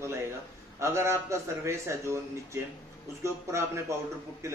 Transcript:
लगेगा। अगर आपका सरफेस है जो नीचे, उसके ऊपर आपने पाउडर पुट्टी।